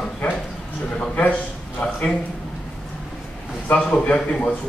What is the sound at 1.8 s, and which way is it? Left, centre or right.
Speech, left.